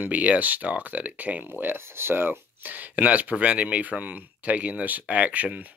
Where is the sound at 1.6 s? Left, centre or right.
Right.